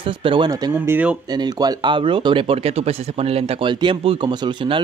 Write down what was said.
Pero bueno, tengo un video en el cual hablo sobre por qué tu PC se pone lenta con el tiempo y cómo solucionarlo.